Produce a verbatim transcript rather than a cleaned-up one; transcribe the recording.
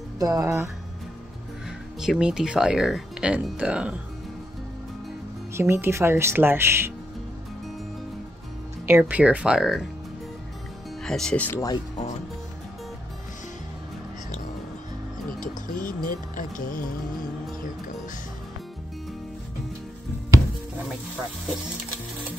The humidifier and the humidifier slash air purifier has his light on. So I need to clean it again. Here goes. Gonna make breakfast.